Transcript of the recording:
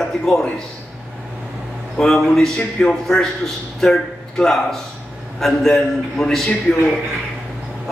Categories. Mga munisipyo first to third class, and then munisipyo.